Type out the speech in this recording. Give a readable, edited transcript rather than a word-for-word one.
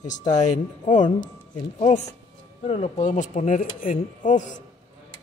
Está en on, en off, pero lo podemos poner en off.